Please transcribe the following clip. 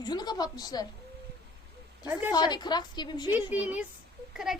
Ucunu kapatmışlar. Kesin Arkadaşlar, sade Kraks gibi bir şey. Bildiğiniz.